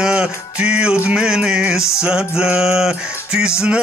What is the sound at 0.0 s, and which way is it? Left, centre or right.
Music, centre.